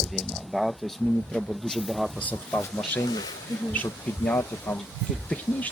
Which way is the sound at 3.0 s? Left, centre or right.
Left.